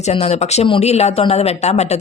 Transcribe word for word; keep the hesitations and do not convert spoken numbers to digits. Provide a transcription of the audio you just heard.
ചെന്നത്. പക്ഷെ മുടിയില്ലാത്തതുകൊണ്ട് അത് വെട്ടാൻ പറ്റത്തില്ല.